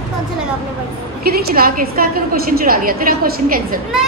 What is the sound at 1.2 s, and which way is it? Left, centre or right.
A woman's voice, right.